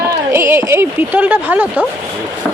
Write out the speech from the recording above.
এই এই এই পিতলটা ভালো তো।